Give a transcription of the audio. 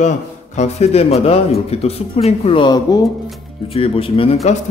각 세대마다 이렇게 또 스프링클러하고 이쪽에 보시면은 가스.